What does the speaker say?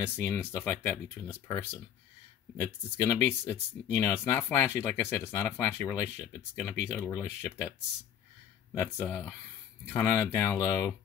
And stuff like that between this person. It's going to be, it's, you know, it's not flashy. Like I said, it's not a flashy relationship. It's going to be a relationship that's kind of down low.